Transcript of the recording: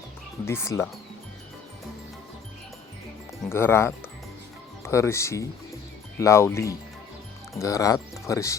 दिसला. घरात फरशी लावली. घरात फरशी.